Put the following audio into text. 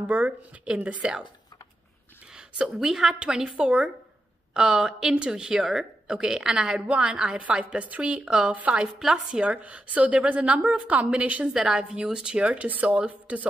In the cell. So we had 24 into here, okay, and I had 1, I had 5 plus 3, 5 plus here. So there was a number of combinations that I've used here to solve.